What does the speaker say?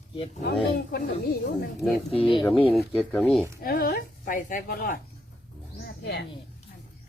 เจ็ด เอาหนึ่งคนก็มีอยู่หนึ่ง 14ก็มี17ก็มี เออไปใส่บ่รอด มาแท้